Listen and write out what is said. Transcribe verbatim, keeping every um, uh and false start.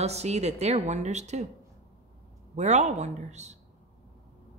They'll see that they're wonders too. We're all wonders.